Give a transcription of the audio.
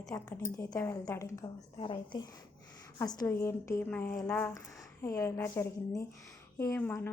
అయితే అక్కడి నుంచి అయితే వెళ్తాడు. ఇంకా వస్తారైతే అసలు ఏంటి ఎలా ఎలా జరిగింది మనం.